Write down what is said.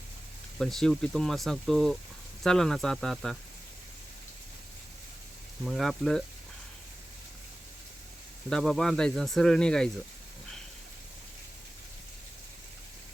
पण शेवटी तुम्हाला सांगतो, चला नाच आता आता. मग आपलं डबा बांधायचा आणि सरळ निघायचं.